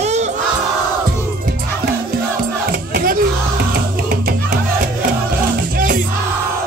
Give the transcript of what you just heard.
Nga ni.